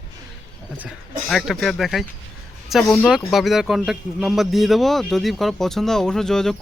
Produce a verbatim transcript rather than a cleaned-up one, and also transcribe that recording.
আচ্ছা, আরেকটা পেয়ার দেখাই। আচ্ছা বন্ধুরা, বাপিদার কন্ট্যাক্ট নাম্বার দিয়ে দেবো, যদি কারো পছন্দ হয় অবশ্যই যোগাযোগ।